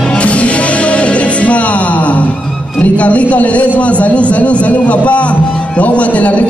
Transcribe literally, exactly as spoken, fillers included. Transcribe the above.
Ricardito Ledesma. Ricardito Ledesma, salud, salud, salud, papá. Tómate la rica.